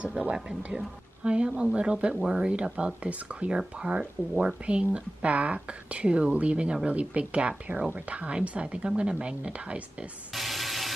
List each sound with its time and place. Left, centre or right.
0.0 s speech: right
10.3 s water: centre